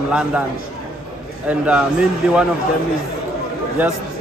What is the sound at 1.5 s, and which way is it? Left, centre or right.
Speech, centre.